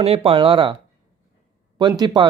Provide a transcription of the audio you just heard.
पाळणारा, पण ती.